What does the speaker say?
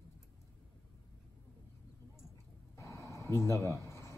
みんなが。